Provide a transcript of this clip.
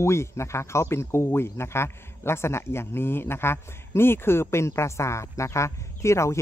ยนะคะเขาเป็นกุยนะคะ ลักษณะอย่างนี้นะคะ นี่คือเป็นปราสาทนะคะที่เราเห็น